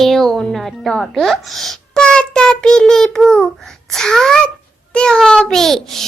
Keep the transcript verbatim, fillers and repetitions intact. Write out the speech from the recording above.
যেও না তবে, বাতাবি লেবু ছাড়তে হবে।